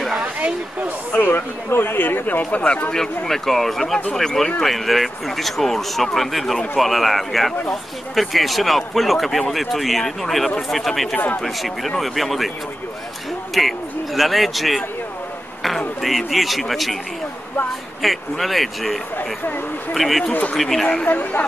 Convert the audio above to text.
Allora, noi ieri abbiamo parlato di alcune cose, ma dovremmo riprendere il discorso prendendolo un po' alla larga, perché sennò quello che abbiamo detto ieri non era perfettamente comprensibile. Noi abbiamo detto che la legge dei 10 bacini è una legge prima di tutto criminale.